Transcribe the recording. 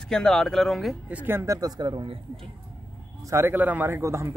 इसके अंदर 8 कलर होंगे, इसके अंदर 10 कलर होंगे। जी। सारे कलर हमारे गोदाम पे।